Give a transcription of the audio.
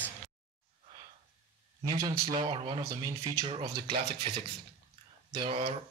Newton's law are one of the main features of the classic physics. There are